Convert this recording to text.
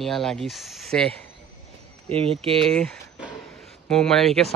ধুনীয়া লাগিছে। এই বিশেষকৈ মোক মানে বিশেষকৈ।